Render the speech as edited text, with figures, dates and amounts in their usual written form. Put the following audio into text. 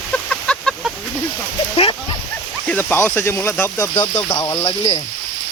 इथं पावसाचे मुलं धप धप धप धप धावायला लागले.